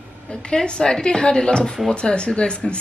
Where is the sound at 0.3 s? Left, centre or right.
Left.